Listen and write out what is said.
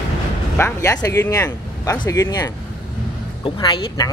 Bán giá xe zin nha, bán xe zin nha. Cũng 2 ít nặng.